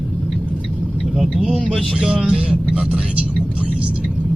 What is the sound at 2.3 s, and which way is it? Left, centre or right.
Speech, right.